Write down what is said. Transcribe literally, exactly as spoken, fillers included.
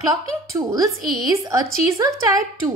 Clocking tools is a chisel type tool.